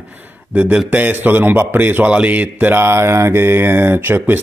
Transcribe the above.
del testo che non va preso alla lettera, che c'è questa